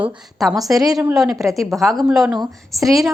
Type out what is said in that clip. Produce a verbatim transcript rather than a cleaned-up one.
తమ శరీరంలోని ప్రతి భాగంలోనూ శ్రీరామ.